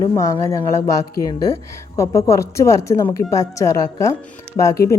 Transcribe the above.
മാങ്ങ ഞങ്ങളെ ബാക്കിയുണ്ട്. അപ്പോൾ കുറച്ച് പറിച്ച് നമുക്കിപ്പോൾ അച്ചാറാക്കാം. ബാക്കി.